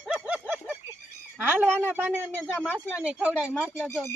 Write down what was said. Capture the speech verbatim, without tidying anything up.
હાલવાના બાને અમે જ્યાં માછલાને ખવડાવી, માછલા જો.